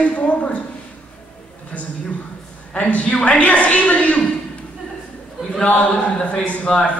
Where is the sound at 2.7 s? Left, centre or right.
Left.